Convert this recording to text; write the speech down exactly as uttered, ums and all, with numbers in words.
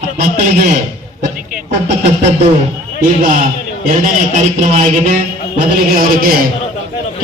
ಮಕ್ಕಳಿಗೆ ಕೊಡ್ತಕ್ಕಂಥದ್ದು ಈಗ ಎರಡನೇ ಕಾರ್ಯಕ್ರಮ ಆಗಿದೆ. ಮೊದಲಿಗೆ ಅವರಿಗೆ.